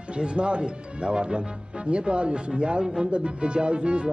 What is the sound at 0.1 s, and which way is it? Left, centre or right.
Speech, right.